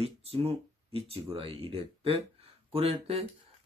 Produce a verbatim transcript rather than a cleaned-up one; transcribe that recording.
いちもいちぐらい入れて、これで。